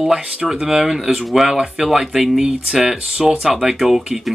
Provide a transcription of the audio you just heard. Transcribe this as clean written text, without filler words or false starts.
Leicester at the moment as well. I feel like they need to sort out their goalkeeping